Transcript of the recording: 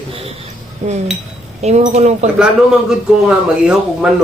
Imo ko nung pag Plano man gud ko nga mag-ihaw kog manok.